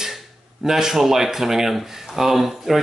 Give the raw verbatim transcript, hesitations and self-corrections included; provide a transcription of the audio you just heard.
Natural light coming in. Um, right.